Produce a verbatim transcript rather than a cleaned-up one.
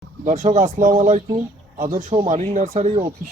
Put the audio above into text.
দর্শক, আসসালামু আলাইকুম। আদর্শ মানিক নার্সারি অফিস।